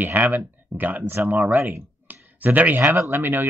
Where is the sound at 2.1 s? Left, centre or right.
Right.